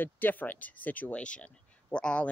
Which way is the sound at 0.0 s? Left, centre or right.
Left.